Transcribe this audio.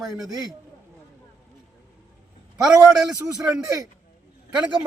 పరవాడ వెళ్ళి చూసిరండి. కనుక.